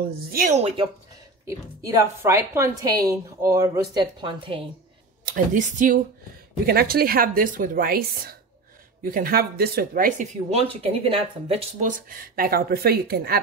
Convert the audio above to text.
Consume with your either fried plantain or roasted plantain. And this stew, you can actually have this with rice. You can have this with rice if you want. You can even add some vegetables. Like I prefer, you can add.